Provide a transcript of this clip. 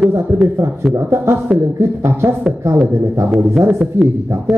Doza trebuie fracționată astfel încât această cale de metabolizare să fie evitată.